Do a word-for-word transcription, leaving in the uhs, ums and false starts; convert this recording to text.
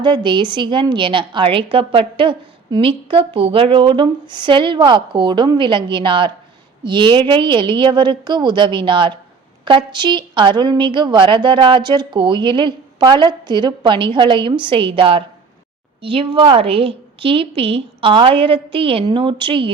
தேசிகன் என அழைக்கப்பட்டு மிக்க புகழோடும் செல்வாக்கோடும் விளங்கினார். ஏழை எளியவருக்கு உதவினார். கச்சி அருள்மிகு வரதராஜர் கோயிலில் பல திருப்பணிகளையும் செய்தார். இவ்வாறே கி. பி. ஆயிரத்து எண்ணூற்று.